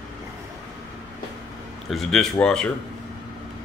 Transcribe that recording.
There's a dishwasher.